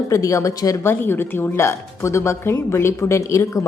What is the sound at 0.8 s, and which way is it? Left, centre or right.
A woman's voice, left.